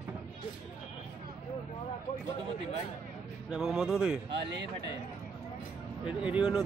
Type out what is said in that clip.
মধুমতি ভাই। মধুমতি। হ্যাঁ, লে ফাটায়। এটি।